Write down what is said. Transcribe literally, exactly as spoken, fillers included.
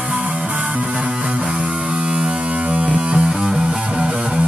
(no speech)